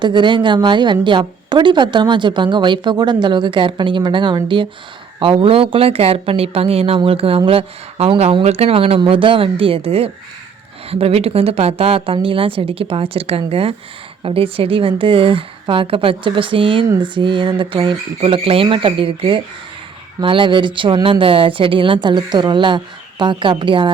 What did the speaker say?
பார்த்துக்கிறேங்கிற மாதிரி வண்டி அப்படி பத்திரமா வச்சுருப்பாங்க. ஒய்ஃபை கூட அந்த அளவுக்கு கேர் பண்ணிக்க மாட்டாங்க. வண்டியை அவ்வளோக்குள்ள கேர் பண்ணிப்பாங்க. ஏன்னா அவங்களுக்குன்னு வாங்கின மொதல் வண்டி அது. அப்புறம் வீட்டுக்கு வந்து பார்த்தா தண்ணியெலாம் செடிக்கு பாய்ச்சிருக்காங்க. அப்படியே செடி வந்து பார்க்க பச்சை பசேன்னு இருந்துச்சு. ஏன்னா அந்த இப்போ உள்ள கிளைமேட் அப்படி இருக்குது. மழை வெறிச்சோன்னே அந்த செடியெல்லாம் தழுத்து வரும்ல, பார்க்க அப்படி.